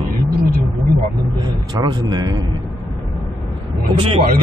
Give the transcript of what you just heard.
일부러 지금 오긴 왔는데. 잘하셨네. 혹시 알게.